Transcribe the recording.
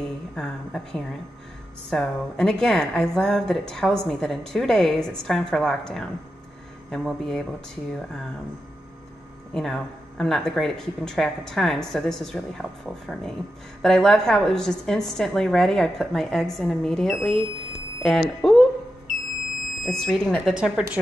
Apparent. So, and again, I love that it tells me that in 2 days it's time for lockdown and we'll be able to, you know, I'm not the great at keeping track of time, so this is really helpful for me. But I love how it was just instantly ready. I put my eggs in immediately, and ooh, it's reading that the temperature.